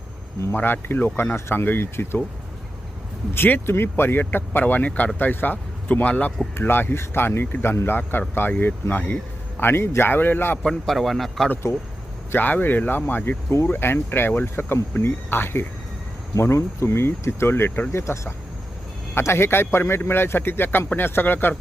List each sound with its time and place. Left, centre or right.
0.5 s a man's voice: left
3.3 s a man's voice: left
5.1 s speech: left
6.5 s a man's voice: left
10.6 s speech: centre
11.6 s speech: left
12.3 s a man's voice: left
16.3 s a man's voice: left